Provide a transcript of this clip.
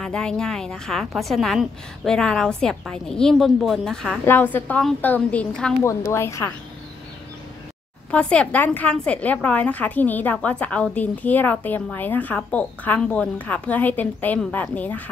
ได้ง่ายนะคะ เพราะฉะนั้นเวลาเราเสียบไปเนี่ยยิ่งบนๆนะคะ เราจะต้องเติมดินข้างบนด้วยค่ะ พอเสียบด้านข้างเสร็จเรียบร้อยนะคะ ทีนี้เราก็จะเอาดินที่เราเตรียมไว้นะคะ โปะข้างบนค่ะ เพื่อให้เต็มๆแบบนี้นะคะ